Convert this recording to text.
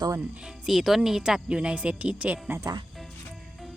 ต้น 4 ต้นนี้จัดอยู่ในเซตที่ 7 นะจ๊ะ